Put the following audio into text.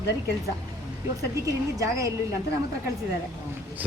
ಕೆಲಸ. ಇವಾಗ ಸದ್ಯಕ್ಕೆ ನಿಮಗೆ ಜಾಗ ಎಲ್ಲೂ ಇಲ್ಲ ಅಂತ ನಮ್ಮ ಹತ್ರ ಕಳಿಸಿದ್ದಾರೆ.